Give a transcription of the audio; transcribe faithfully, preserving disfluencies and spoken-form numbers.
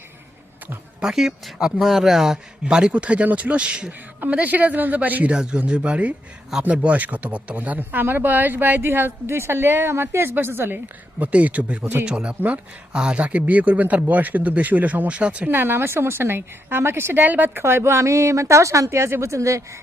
পাখি, আপনার আহ, বাড়ি কোথায় যেন ছিল? সি- আমাদের সিরাজগঞ্জ বাড়ি। সিরাজগঞ্জের বাড়ি। আপনার বয়স কত বর্তমান জানেন? আমার বয়স ভাই দুই হাজার দুই সালে আমার তেইশ বছর চলে। বা তেইশ চব্বিশ বছর চলে আপনার। আর যাকে বিয়ে করবেন তার বয়স কিন্তু বেশি হলে সমস্যা আছে? না না, আমার সমস্যা নাই। আমাকে সে ডাল ভাত খাওয়াইবো, আমি মানে তাও শান্তি আছে, বুঝছেন যে।